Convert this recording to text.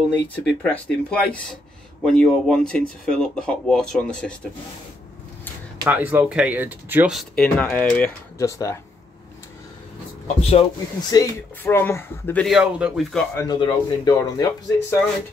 Will need to be pressed in place when you are wanting to fill up the hot water on the system. That is located just in that area, just there. So we can see from the video that we've got another opening door on the opposite side.